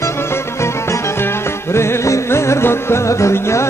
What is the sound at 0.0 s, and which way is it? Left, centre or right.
Music, left.